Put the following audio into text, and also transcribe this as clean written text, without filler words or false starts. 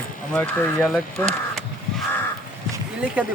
আমার একটা ইয়া লাগতো। কি লিখে?